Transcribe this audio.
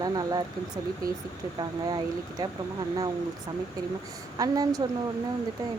நல்லா இருக்குன்னு சொல்லி பேசிக்கிட்டு இருக்காங்க அயலிக்கிட்ட. அப்புறமா அண்ணா உங்களுக்கு சமைக்க தெரியுமா அண்ணன்னு சொன்ன உடனே வந்துட்டு.